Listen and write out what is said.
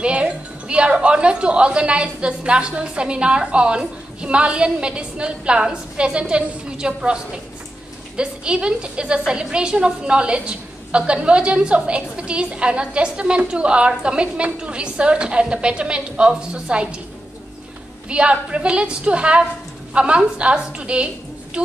Where we are honored to organize this national seminar on Himalayan medicinal plants, present and future prospects. This event is a celebration of knowledge, a convergence of expertise, and a testament to our commitment to research and the betterment of society. We are privileged to have amongst us today two